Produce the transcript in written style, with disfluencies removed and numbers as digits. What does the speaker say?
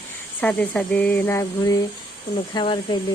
ছাদে ছাদে না ঘুরে কোনো খাবার পেলে।